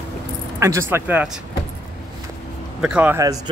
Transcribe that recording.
And just like that, the car has